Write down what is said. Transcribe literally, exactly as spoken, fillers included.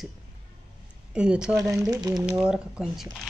ఇది చూడండి, దీన్ని ఊరక కొంచెం.